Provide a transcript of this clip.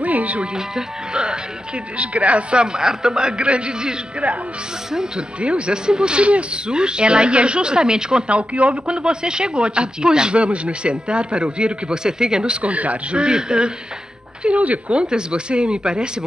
Hein, Julita? Ai, que desgraça, Marta, uma grande desgraça. Santo Deus, assim você me assusta. Ela ia justamente contar o que houve quando você chegou, Titita. Pois vamos nos sentar para ouvir o que você tem a nos contar, Julita. Afinal de contas, você me parece